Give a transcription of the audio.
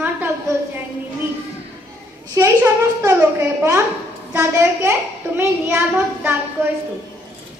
Not of those angry with. সেই সমস্ত লোকের পথ যাদেরকে তুমি নিয়ামত দান করেছো।